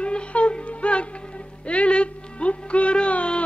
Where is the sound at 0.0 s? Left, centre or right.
Left.